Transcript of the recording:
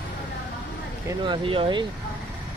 କେନୁ ଆସିଛ ଭାଇ?